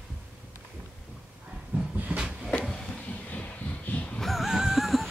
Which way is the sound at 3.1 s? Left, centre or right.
Left.